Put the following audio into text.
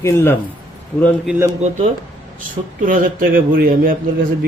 কিনলাম, পুরান কিনলাম কত? 70,000 টাকা ভরি। আমি আপনার কাছে।